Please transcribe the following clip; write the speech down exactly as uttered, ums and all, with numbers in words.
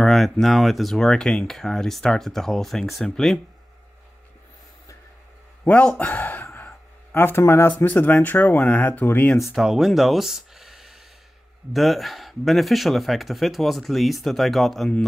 Alright, now it is working. I restarted the whole thing simply. Well, after my last misadventure, when I had to reinstall Windows, the beneficial effect of it was at least that I got a